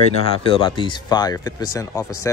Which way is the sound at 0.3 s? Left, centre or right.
Centre.